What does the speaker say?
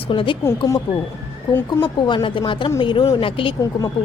తీసుకున్నది కుంకుమ పువ్వు. కుంకుమ పువ్వు అన్నది మాత్రం మీరు నకిలీ కుంకుమ పువ్వు.